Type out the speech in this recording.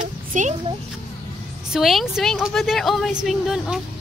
Sing? Swing, swing over there. Oh, may swing dun, oh.